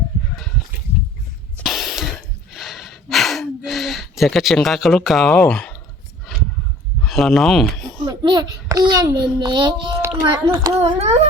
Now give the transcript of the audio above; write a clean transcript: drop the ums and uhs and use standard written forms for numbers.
Ces koj tsis nqa koj lub kaus los no.